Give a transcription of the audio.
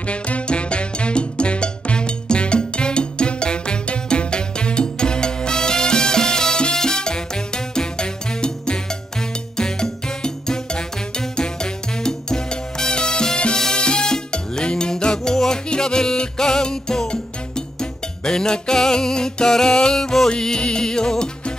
Linda guajira del campo, ven a cantar al bohío.